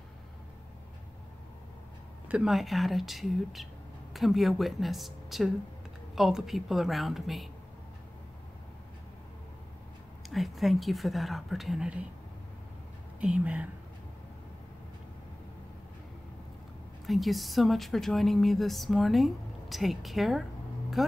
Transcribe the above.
That my attitude can be a witness to all the people around me. I thank you for that opportunity. Amen. Thank you so much for joining me this morning. Take care.